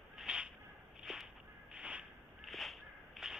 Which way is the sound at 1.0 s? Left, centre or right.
Centre.